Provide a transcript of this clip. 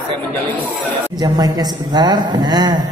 Saya menjalin. Jam mic-nya sebentar. Nah.